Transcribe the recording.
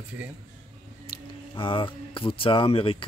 הקבוצה האמריקאית.